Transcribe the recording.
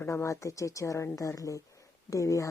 मातेचे चरण धरले. देवी.